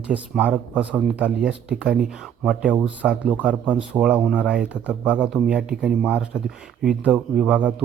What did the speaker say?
स्मारक बसवण्यात आले. याच ठिकाणी मोठ्या उत्साहात लोकार्पण सोहळा होणार आहे. तर बघा तुम्ही, या ठिकाणी महाराष्ट्रातील विविध विभागातून.